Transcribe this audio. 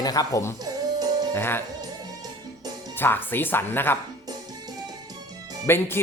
นะครับผม นะฮะ ฉากสีสันนะครับ BenQ.